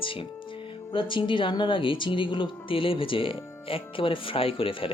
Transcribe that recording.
ওরা চিংড়ি রান্নার আগেই চিংড়িগুলো তেলে ভেজে একেবারে ফ্রাই করে ফেলে।